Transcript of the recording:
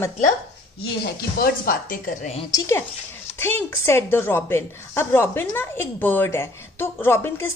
मतलब ये है कि बर्ड्स बातें कर रहे हैं, ठीक है। Think said the robin. अब रॉबिन ना एक बर्ड है, तो रॉबिन के।